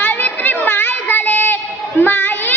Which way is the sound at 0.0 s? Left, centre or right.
Left.